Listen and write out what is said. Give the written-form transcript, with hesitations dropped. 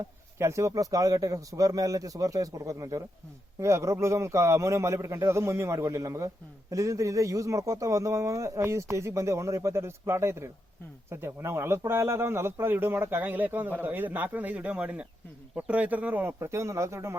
Calcium plus ಕಾಳುಗಟ್ಟೆ sugar ಮೇಲೆ sugar choice ಕೊಡ್ಕೋತ ಬಂದೇವ್ರಿ. ಈಗ agro blossom ammonium ಮಾಲಿಬಿಟ್ ಕಂಟೆ ಅದು ಮಮ್ಮಿ ಮಾಡಿಕೊಡ್ಲಿಲ್ಲ ನಮಗೆ. ಅಲ್ಲಿಂದ ಇದೇ ಯೂಸ್ ಮಾಡ್ಕೋತ ಒಂದು ಒಂದು ಈ ಸ್ಟೇಜಿಗೆ ಬಂದೆ. 122 ದಿವಸ ಪ್ಲಾಟ್ ಐತ್ರಿ. ಸದ್ಯ ನಾವು 40 ಪಡ ಎಲ್ಲ ಅದಾವ, 40 ಪಡ ವಿಡಿಯೋ ಮಾಡಕ್ ಆಗಂಗಿಲ್ಲ. ಯಾಕಂದ್ರೆ ಒಂದು ಐದು, ನಾಲ್ಕರಿಂದ ಐದು ವಿಡಿಯೋ ಮಾಡಿನ. ಒಟ್ಟು ರೈತರಂದ್ರೆ ಪ್ರತಿಯೊಂದು 40 ವಿಡಿಯೋ.